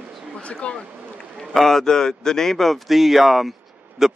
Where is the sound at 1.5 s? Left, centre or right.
Centre.